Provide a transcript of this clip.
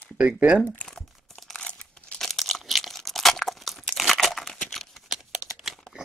Big Ben.